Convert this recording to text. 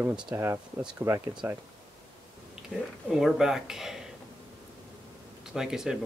Ones to have. Let's go back inside. Okay, we're back. Like I said.